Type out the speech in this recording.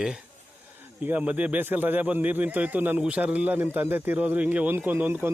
ಈಗ ಮಧ್ಯೆ ಬೇಸಿಗೆಲಿ ರಜೆ ಬಂದು ನೀರು ನಿಂತೋಯ್ತು, ನನಗೆ ಹುಷಾರಿಲ್ಲ, ನಿಮ್ಮ ತಂದೆ ತೀರೋದ್ರು, ಹಿಂಗೆ ಒಂದ್ಕೊಂದು ಒಂದ್ಕೊಂದು.